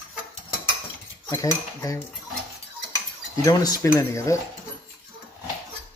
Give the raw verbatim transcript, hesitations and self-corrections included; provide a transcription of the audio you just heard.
Okay, okay. You don't want to spill any of it.